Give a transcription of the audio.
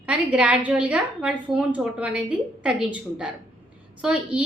కానీ గ్రాడ్యువల్గా వాళ్ళు ఫోన్ చూడటం అనేది తగ్గించుకుంటారు. సో ఈ